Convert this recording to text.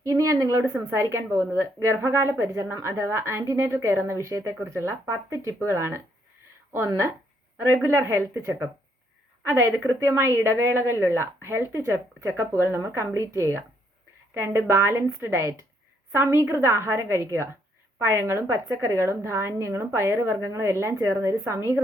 ഇന്ന് ഞാൻ നിങ്ങളോട് സംസാരിക്കാൻ പോകുന്നത് ഗർഭകാല പരിചരണം അഥവാ ആൻറ്റിനേറ്റൽ കെയർ എന്ന വിഷയത്തെക്കുറിച്ചുള്ള 10 ടിപ്പുകളാണ്. 1, regular health checkup. അതായത് കൃത്യമായ ഇടവേളകളിലുള്ള ഹെൽത്ത് ചെക്കപ്പുകൾ നമ്മൾ കംപ്ലീറ്റ് ചെയ്യുക. 2, ബാലൻസ്ഡ് ഡയറ്റ്. സമീകൃത ആഹാരം കഴിക്കുക. പഴങ്ങളും പച്ചക്കറികളും ധാന്യങ്ങളും പയറുവർഗ്ഗങ്ങളും എല്ലാം ചേർന്നൊരു സമീകൃത